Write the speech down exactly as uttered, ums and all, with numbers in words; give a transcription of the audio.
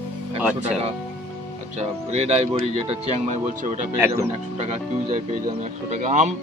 একশো টাকা। আচ্ছা, রেড আইভরি যেটা চিয়াংমাই বলছে ওটা পেয়ে যাবেন একশো টাকা, কিউজাই পেয়ে যাবেন একশো টাকা। আম।